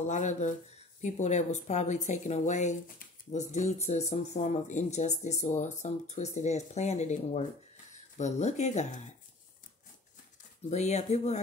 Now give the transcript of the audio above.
A lot of the people that was probably taken away was due to some form of injustice or some twisted ass plan that didn't work. But look at God. But yeah, people are.